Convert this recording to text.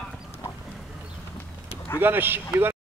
You're gonna.